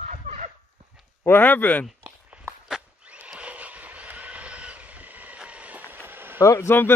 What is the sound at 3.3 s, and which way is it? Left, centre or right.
Train, right.